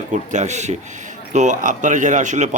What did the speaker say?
করতে আসছে। তো আপনারা যারা আসলে।